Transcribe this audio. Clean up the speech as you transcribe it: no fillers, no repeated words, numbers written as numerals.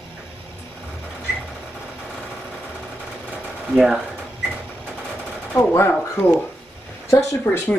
Yeah. Oh wow, cool. It's actually pretty smooth.